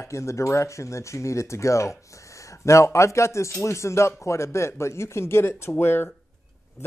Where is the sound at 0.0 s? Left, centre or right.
Left.